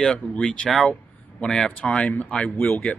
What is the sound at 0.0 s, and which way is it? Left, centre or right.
Speech, centre.